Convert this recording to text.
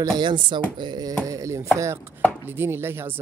لا ينسوا الإنفاق لدين الله عز.